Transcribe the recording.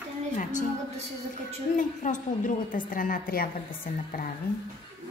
Те не могат да се закачат. Не, просто от другата страна трябва да се направи.